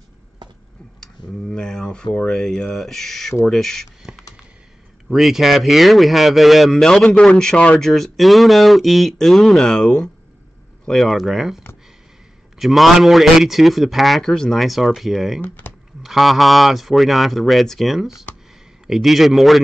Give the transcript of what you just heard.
Now for a shortish recap here. We have a Melvin Gordon Chargers Uno E Uno plate autograph. J'Mon Moore 82 for the Packers. Nice RPA. Ha Ha 49 for the Redskins. A DJ Moore to